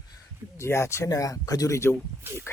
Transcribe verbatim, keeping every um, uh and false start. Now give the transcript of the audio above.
જે આ છે ને આ ખજૂરી જેવું એ.